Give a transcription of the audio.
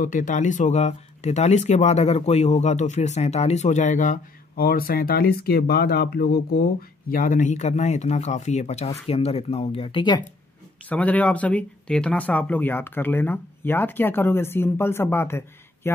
तो 43 होगा, 43 के बाद अगर कोई होगा तो फिर 47 हो जाएगा, और 47 के बाद आप लोगों को याद नहीं करना है, इतना काफ़ी है, 50 के अंदर इतना हो गया, ठीक है, समझ रहे हो आप सभी। तो इतना सा आप लोग याद कर लेना। याद क्या करोगे, सिंपल सा बात है।